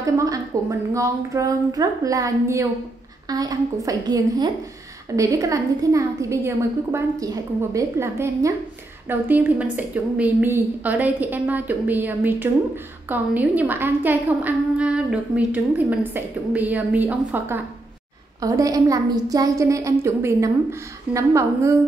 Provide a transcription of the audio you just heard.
Cái món ăn của mình ngon rơn rất là nhiều, ai ăn cũng phải ghiền hết. Để biết cách làm như thế nào thì bây giờ mời quý cô bác anh chị hãy cùng vào bếp làm với em nhé. Đầu tiên thì mình sẽ chuẩn bị mì. Ở đây thì em chuẩn bị mì trứng. Còn nếu như mà ăn chay không ăn được mì trứng thì mình sẽ chuẩn bị mì ông Phật ạ. Ở đây em làm mì chay cho nên em chuẩn bị nấm bào ngư.